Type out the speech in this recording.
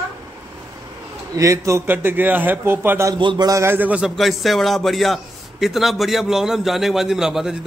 ये तो कट गया है पोपट आज बहुत बड़ा गाइस, देखो सबका इससे बड़ा बढ़िया, इतना बढ़िया ब्लॉग ना हम जाने के बाद नहीं बना पाते।